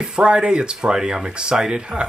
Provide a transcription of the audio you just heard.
Friday, it's Friday. I'm excited. I